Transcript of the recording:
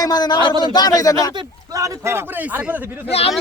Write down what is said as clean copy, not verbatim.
মানে না, আমার কোনো দামই দেন না।